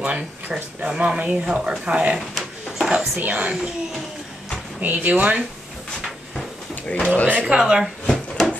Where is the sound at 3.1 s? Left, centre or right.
Right.